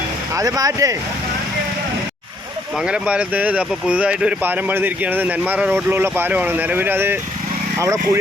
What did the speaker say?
അത് മാറ്റേ. മംഗലം പാലത്ത് അപ്പോൾ പുതുതായിട്ടൊരു പാലം പണിതിരിക്കുകയാണ്. നെന്മാറ റോഡിലുള്ള പാലമാണ്. നിലവിൽ അത് അവിടെ കുഴി.